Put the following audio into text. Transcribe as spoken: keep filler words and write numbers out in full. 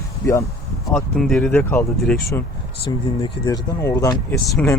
Bir an aklım deride kaldı, direksiyon simidindeki deriden. Oradan esinlen.